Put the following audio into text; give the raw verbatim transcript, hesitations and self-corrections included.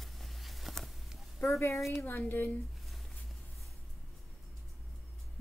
Burberry London.